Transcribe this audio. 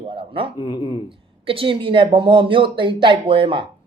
သွားတာပေါ့နော်။ ကချင်ပြည်နယ်ဗန်းမော်မြို့သိမ်းတိုက်ပွဲမှာ။